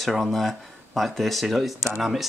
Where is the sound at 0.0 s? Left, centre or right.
Centre.